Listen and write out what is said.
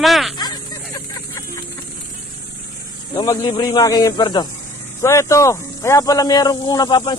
Ma! Nung maglibre mga king emperador. So ito, kaya pala meron kong napapansin.